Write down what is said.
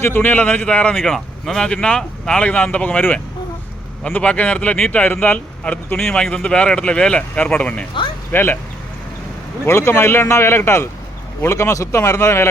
துணியெல்லாம் நினச்சி தயாராக நிற்கணும். என்னாச்சுன்னா நாளைக்கு நான் அந்த பக்கம் வருவேன். வந்து பார்க்க நேரத்தில் நீட்டாக இருந்தால் அடுத்து துணியை வாங்கி தந்து வேறு இடத்துல வேலை ஏற்பாடு பண்ணேன். வேலை ஒழுக்கமாக இல்லைன்னா வேலை கிட்டாது. ஒழுக்கமாக சுத்தமாக இருந்தால் தான் வேலை.